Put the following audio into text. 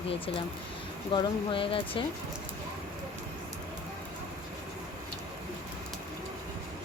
দিয়েছিলাম। গরম হয়ে গেছে।